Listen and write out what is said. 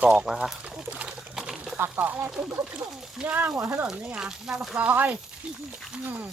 กอกนะฮะ ปากกอก อะไรคือ เนี่ยหัวถนนนี่ไงหน้าปากซอย